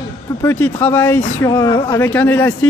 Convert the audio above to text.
Petit travail avec un élastique.